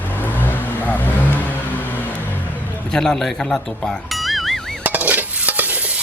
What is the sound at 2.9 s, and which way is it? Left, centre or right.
Speech, centre.